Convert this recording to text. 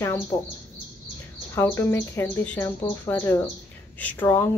Shampoo. How to make healthy shampoo for strong.